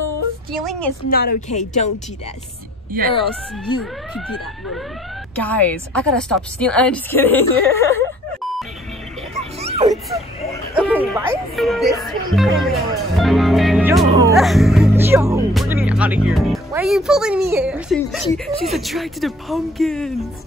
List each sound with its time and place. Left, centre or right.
0.5 s a sound: centre
1.0 s speech: left
5.3 s speech: centre
9.6 s dog: centre
10.5 s speech: centre